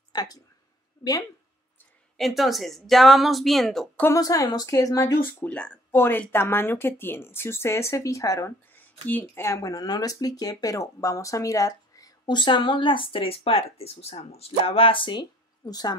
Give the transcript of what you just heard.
Aquí. Bien. Entonces, ya vamos viendo cómo sabemos que es mayúscula por el tamaño que tiene. Si ustedes se fijaron, y bueno, no lo expliqué, pero vamos a mirar. Usamos las tres partes. Usamos la base, usamos